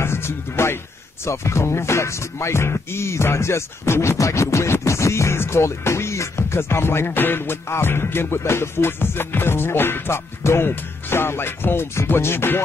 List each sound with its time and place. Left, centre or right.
0.0 s speech: left
1.2 s music: left